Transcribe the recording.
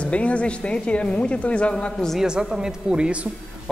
Bem resistente e é muito utilizado na cozinha exatamente por isso.